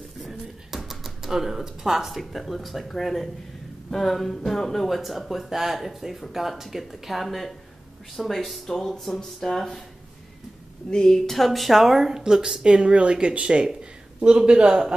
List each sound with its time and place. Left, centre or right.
0.2 s speech: centre
4.8 s speech: centre
8.6 s speech: centre
10.9 s a man's voice: centre; by 15.0 s right